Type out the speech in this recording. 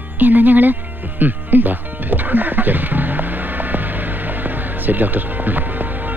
എന്നാ ഞങ്ങള് ശരി ഡോക്ടർ.